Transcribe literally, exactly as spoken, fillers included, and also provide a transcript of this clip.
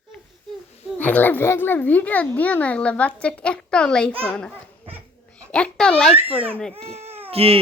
এগুলা এগুলা ভিডিও দিও না, এগুলা বাচ্চাকে একটাও লাইক হয় না, একটা লাইক পড়ো না কি। কি?